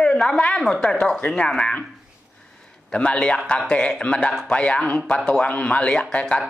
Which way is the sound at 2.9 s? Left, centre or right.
Centre.